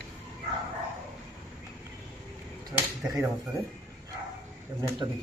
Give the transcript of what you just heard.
দেখাইলাম আপনাদের, এমনি একটা দেখি।